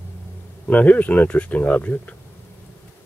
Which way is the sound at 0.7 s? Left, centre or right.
Centre.